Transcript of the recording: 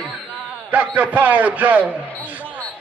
Dr. Paul Jones.